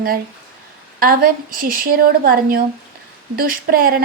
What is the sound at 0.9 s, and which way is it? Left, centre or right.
Speech, right.